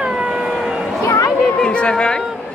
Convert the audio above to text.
Hi, baby. Can you say hi?